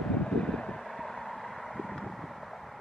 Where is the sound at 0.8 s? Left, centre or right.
Centre.